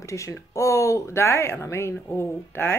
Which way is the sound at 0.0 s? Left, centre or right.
Left.